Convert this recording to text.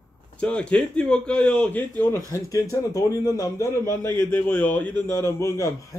자, 개띠 볼까요? 개띠 오늘 괜찮은 돈 있는 남자를 만나게 되고요. 이런 날은 뭔가